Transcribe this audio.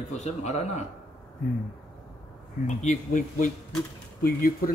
24/7. I don't know. You put